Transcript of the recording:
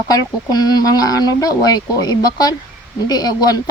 Bakal ko kung mga ano daw, ay ko ibakal. Hindi agwanta.